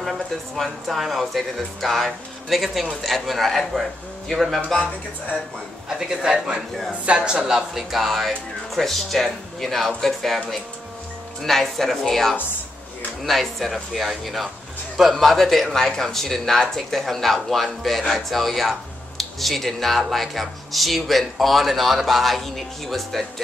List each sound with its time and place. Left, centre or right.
0.0 s speech: centre
5.9 s speech: centre
11.4 s speech: centre